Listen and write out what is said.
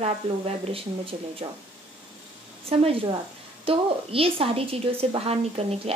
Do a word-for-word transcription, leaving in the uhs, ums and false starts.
आप low vibration में चले जाओ, समझ रहे हो आप। तो ये सारी चीज़ों से बाहर निकलने के लिए।